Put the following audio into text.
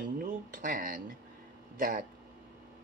New plan that.